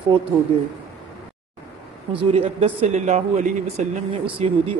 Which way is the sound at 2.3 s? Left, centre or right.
Right.